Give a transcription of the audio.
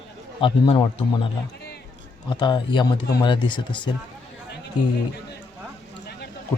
अभिमान वाटतो मनाला. आता यामध्ये तुम्हाला दिसत असेल की.